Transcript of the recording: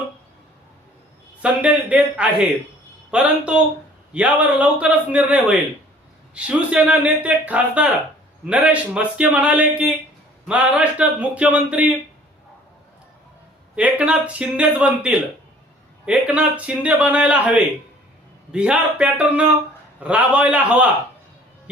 संदेश देत आहेत, परंतु यावर लवकरच निर्णय होईल. शिवसेना नेते खासदार नरेश म्हस्के म्हणाले की महाराष्ट्रात मुख्यमंत्री एकनाथ शिंदेच बनतील. एकनाथ शिंदे बनायला हवे. बिहार पॅटर्न राबवायला हवा.